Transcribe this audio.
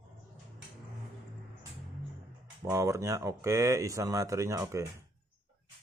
Powernya oke, isian materinya oke.